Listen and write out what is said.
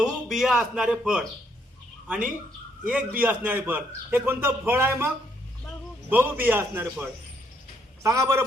बहु बिया असणारे फळ आणि एक बी असणारे फळ, हे कोणतं फळ आहे मग? बहु बिया असणारे फळ. सांगा बरं.